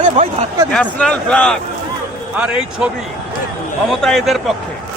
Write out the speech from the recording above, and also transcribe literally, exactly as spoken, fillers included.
National flag আর এই ছবি, মমতা এদের পক্ষে।